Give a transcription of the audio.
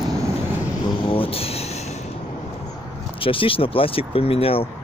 Вот. Частично пластик поменял.